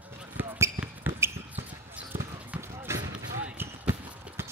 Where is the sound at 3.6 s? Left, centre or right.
Right.